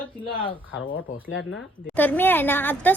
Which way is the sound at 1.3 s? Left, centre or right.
Left.